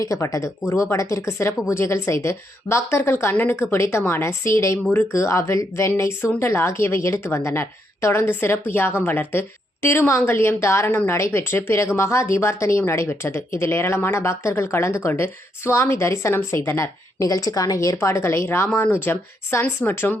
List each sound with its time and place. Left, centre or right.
0.0 s speech: left
3.3 s a woman's voice: left
3.6 s a woman's voice: left